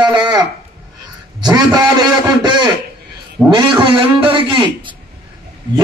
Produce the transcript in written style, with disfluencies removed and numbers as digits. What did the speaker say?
జీతాలు వేయకుంటే మీకు ఎందరికీ.